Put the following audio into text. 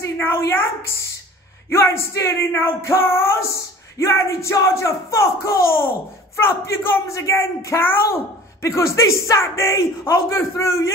No Yanks. You ain't steering no cars. You ain't in charge of fuck all. Flap your gums again, Cal. Because this Saturday, I'll go through you.